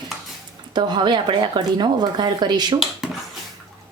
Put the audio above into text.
તો હવે આપણે આ કઢીનો વઘાર કરીશું.